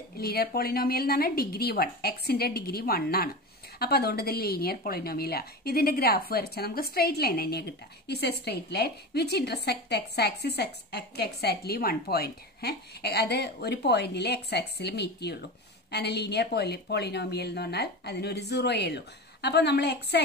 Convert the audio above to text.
Linear polynomial എന്ന് പറഞ്ഞാൽ degree 1, എക്സിന്റെ ഡിഗ്രി 1 ആണ്. അപ്പൊ അതുകൊണ്ട് ഇത് ലീനിയർ പോളിനോമിയലാണ്. ഇതിന്റെ ഗ്രാഫ് വരച്ചാൽ നമുക്ക് സ്ട്രേറ്റ് ലൈൻ തന്നെയാണ് കിട്ടുക. Is a straight line which intersect x axis at exactly one point. അത് ഒരു പോയിന്റിൽ എക്സ് ആക്സിൽ മീറ്റ് ചെയ്യുള്ളൂ. അങ്ങനെ ലീനിയർ പോളിനോമിയൽ എന്ന് പറഞ്ഞാൽ അതിനൊരു സീറോയേ ഉള്ളൂ. അപ്പൊ നമ്മൾ എക്സ്